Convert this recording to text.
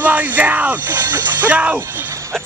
He's down! Go!